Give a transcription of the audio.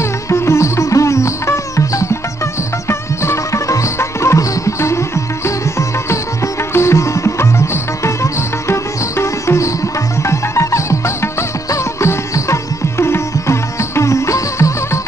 (no speech)